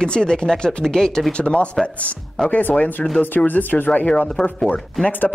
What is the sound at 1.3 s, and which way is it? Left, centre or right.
Speech, left.